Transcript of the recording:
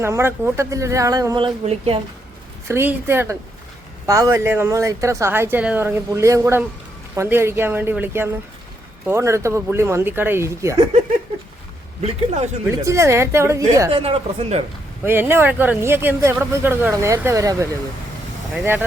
നമ്മുടെ കൂട്ടത്തിലൊരാളെ നമ്മൾ വിളിക്കാം, ശ്രീജിത്തേട്ടൻ. പാവല്ലേ, നമ്മളെ ഇത്ര സഹായിച്ചല്ലേ എന്ന് പറഞ്ഞ് പുള്ളിയും കൂടെ മന്തി കഴിക്കാൻ വേണ്ടി വിളിക്കാന്ന് ഫോൺ എടുത്തപ്പോൾ പുള്ളി മന്തിക്കടയിൽ ഇരിക്കുക. വിളിക്കേണ്ട ആവശ്യം. വിളിച്ചില്ല, നേരത്തെ അവിടെ ഇരിക്കുക. പ്രസന്റ് ആണ്. അപ്പൊ എന്നെ വഴക്ക് പറയും, നീയൊക്കെ എന്ത് എവിടെ പോയി കിടക്കുകയാണ്, നേരത്തെ വരാൻ പറ്റുന്നത്. ചേട്ടൻ.